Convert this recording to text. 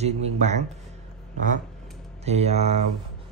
Zin nguyên bản đó. Thì.